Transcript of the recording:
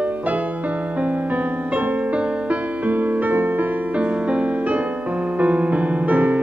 (no speech)